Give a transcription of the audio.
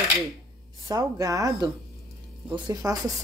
Fazer salgado, você faça.